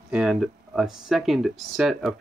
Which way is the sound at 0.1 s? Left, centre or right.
Centre.